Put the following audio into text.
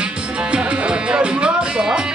Hapa.